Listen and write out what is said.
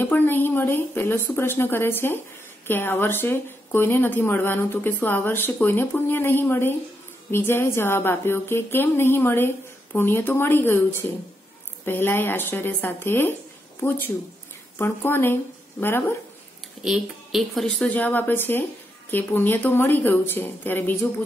પણ નહીં મળે? પહેલો શું પ્રશ્ન કરે છે કે આ વર્ષે કોઈને નથી મળવાનું, તો કે શું આ વર્ષે કોઈને પુણ્ય નહીં મળે? બીજાએ જવાબ આપ્યો કે કેમ નહીં મળે, પુણ્ય તો મળી ગયું છે. પહેલાએ આશ્ચર્ય સાથે પૂછ્યું, પણ કોને? બરાબર? એક ફરિશ્તો જવાબ આપે છે કે પુણ્ય તો મળી ગયું છે, ત્યારે બીજું.